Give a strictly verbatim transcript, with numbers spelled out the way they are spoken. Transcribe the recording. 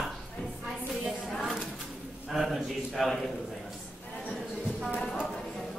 あなたの十字架をありがとうございます。